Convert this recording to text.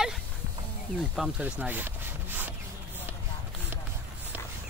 পাম ছাড়িস না আগে।